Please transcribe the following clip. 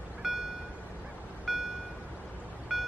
(no speech)